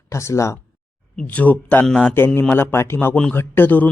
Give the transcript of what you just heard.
ठसला. झोपताना त्यांनी मला पाठीमागून घट्ट धरून.